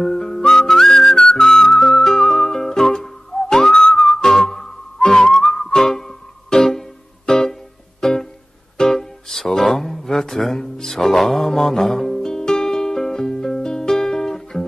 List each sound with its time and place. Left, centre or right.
0.0 s whistling: centre
1.1 s music: centre
1.5 s music: centre